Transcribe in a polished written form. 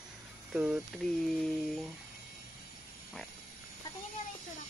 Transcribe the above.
2, 3. Patingin niya na itsura.